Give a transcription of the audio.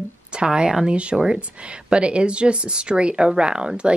tie on these shorts, but it is just straight around.